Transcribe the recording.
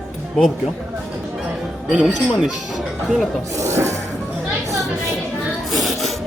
먹어볼게요. 면이 엄청 많네. 씨. 큰일 났다.